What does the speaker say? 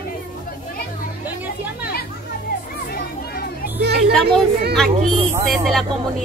Doña Siama. Estamos aquí desde la comunidad.